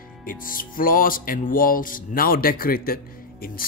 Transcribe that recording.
Its floors and walls now decorated in